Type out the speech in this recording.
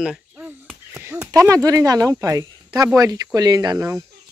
Tá madura ainda não, pai. Tá boa de colher ainda não.